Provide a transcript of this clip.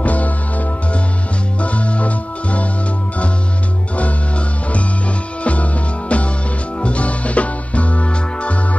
(no speech)